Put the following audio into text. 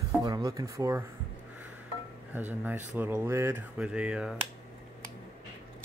What I'm looking for. Has a nice little lid with a